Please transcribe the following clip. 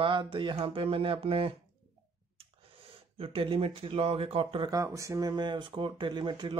बाद यहाँ पे मैंने अपने जो टेलीमेट्री लॉग है कॉप्टर का, उसी में मैं उसको टेलीमेट्री